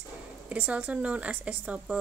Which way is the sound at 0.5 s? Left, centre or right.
Centre.